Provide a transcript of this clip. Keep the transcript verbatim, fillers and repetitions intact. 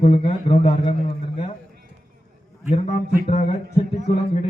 கொள்ளுங்க. கிரவுண்ட் அருகாமையில் வந்துருங்க. இரண்டாம் சுற்றாக செட்டிக்குளம். இடை.